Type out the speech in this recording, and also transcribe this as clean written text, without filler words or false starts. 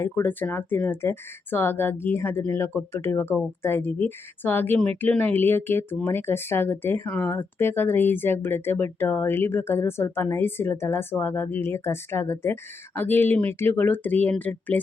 ಕೂಡ ಚೆನ್ನಾಗಿ ತಿನ್ನುತ್ತೆ. ಸೊ ಹಾಗಾಗಿ ಅದನ್ನೆಲ್ಲ ಕೊಟ್ಬಿಟ್ಟು ಇವಾಗ ಹೋಗ್ತಾ ಇದ್ದೀವಿ. ಸೊ ಹಾಗೆ ಮೆಟ್ಲನ್ನ ಇಳಿಯೋಕ್ಕೆ ತುಂಬಾ ಕಷ್ಟ ಆಗುತ್ತೆ. ಹತ್ಬೇಕಾದ್ರೆ ಈಸಿ ಆಗಿಬಿಡುತ್ತೆ, ಬಟ್ ಇಳಿಬೇಕಾದ್ರೆ ಸ್ವಲ್ಪ ನೈಸ್ ಇರುತ್ತಲ್ಲ, ಸೊ ಹಾಗಾಗಿ ಇಳಿಯೋಕ್ಕೆ ಕಷ್ಟ ಆಗುತ್ತೆ. ಹಾಗೆ ಇಲ್ಲಿ ಮೆಟ್ಲುಗಳು 300 ಪ್ಲಸ್.